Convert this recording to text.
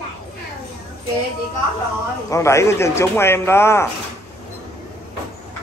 Kìa chị có rồi. Con đẩy cái chừng chúng em đó.